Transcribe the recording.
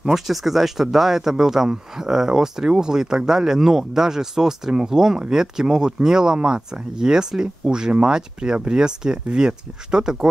Можете сказать, что да, это был там острый угол и так далее, но даже с острым углом ветки могут не ломаться, если ужимать при обрезке ветви. Что такое